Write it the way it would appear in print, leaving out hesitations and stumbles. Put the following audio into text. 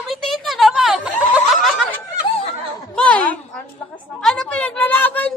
Ngumiti ka naman! Hoy! Ano pinaglalaban?